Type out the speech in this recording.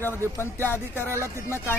पण त्या अधिकाऱ्याला तिथनं काय.